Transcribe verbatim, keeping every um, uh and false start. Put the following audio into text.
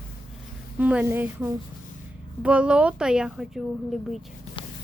У мене болото, я хочу углубити.